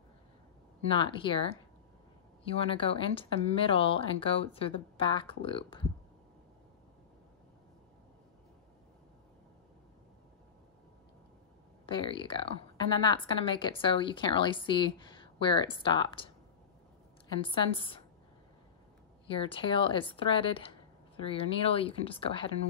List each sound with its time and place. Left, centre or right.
0.8 s a woman's voice: centre
11.8 s a woman's voice: centre
17.3 s a woman's voice: centre
19.2 s a woman's voice: centre